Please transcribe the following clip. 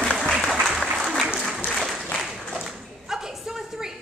Okay, so a 3.